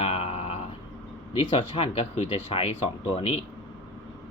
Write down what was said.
Distortion ก็คือจะใช้ 2 ตัวนี้